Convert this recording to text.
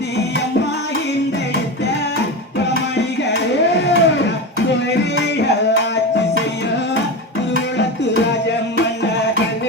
அம்மா இந்த குலமணிகளே ஆட்சி செய்ய குருகுலத்து ராஜமன்னர்.